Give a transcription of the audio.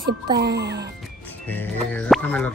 18 โอเคแล้วทำไมเรา